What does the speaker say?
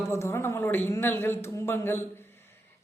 பொறுத்தவரை நம்மளோட இன்னல்கள், துன்பங்கள்.